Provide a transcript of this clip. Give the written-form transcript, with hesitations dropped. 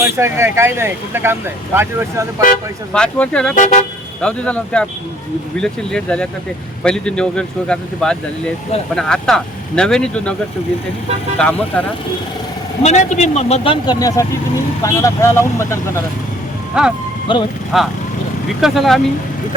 पैसा काय काय नाही, कुठलं काम नाही. 5 वर्ष झालं, पैसा. 5 वर्ष झालं, जाऊ दे, झालं. त्या इलेक्शन लेट झाले आता. ते पहिले ते नगरसेवक आता ते बाद झालेले आहेत, पण आता नव्याने जो नगरसेवक येईल त्यांनी कामं करा. म्हणजे तुम्ही मतदान करण्यासाठी तुम्ही कानाला खडा लावून मतदान करणार आहात? हा. बरोबर? हा, विकासाला आम्ही.